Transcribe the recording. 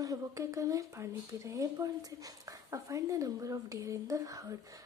है वो क्या कर रहे हैं, पानी पी रहे हैं पॉन्ड से। अब find the number of deer in the herd.